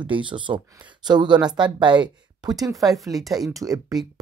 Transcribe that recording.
Days or so. So we're gonna start by putting 5 liter into a big